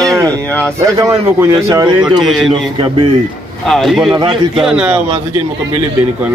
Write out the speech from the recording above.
Wewe kama nimekuonyesha Ranger umeshindwa kufika bei. Uko na 30,000. Hiyo nayo mazoje nimekwambia ile bei niko.